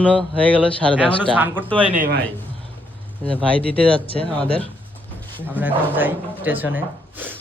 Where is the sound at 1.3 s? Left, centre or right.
Centre.